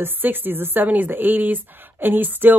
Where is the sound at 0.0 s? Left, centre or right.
Right.